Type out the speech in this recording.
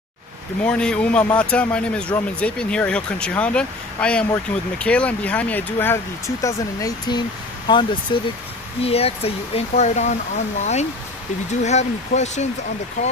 Good morning, Uma Mata. My name is Roman Zapien here at Hill Country Honda. I am working with Michaela, and behind me I do have the 2018 Honda Civic EX that you inquired on online. If you do have any questions on the car,